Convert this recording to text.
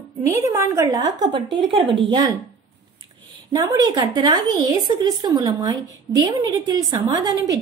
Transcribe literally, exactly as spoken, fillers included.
நீதிமான்கள் ஆக்கப்பட்டு இருக்கிறபடியால் நம்முடைய கர்த்தராகிய இயேசு கிறிஸ்து மூலமாய் தேவனிடத்தில் சமாதானம்.